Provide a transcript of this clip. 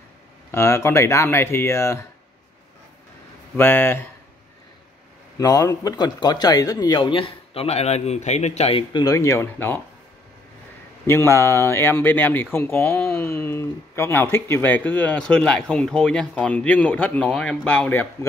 Con đẩy đam này thì về nó vẫn còn có chày rất nhiều nhé. Tóm lại là thấy nó chày tương đối nhiều này đó. Nhưng mà bên em thì không có, các nào thích thì về cứ sơn lại không thôi nhé. Còn riêng nội thất nó em bao đẹp.